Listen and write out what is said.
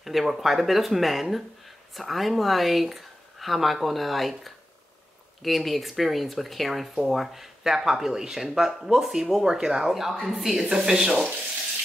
And there were quite a bit of men. So I'm like, how am I gonna like gain the experience with caring for that population? But we'll see, we'll work it out. Y'all can see it's official.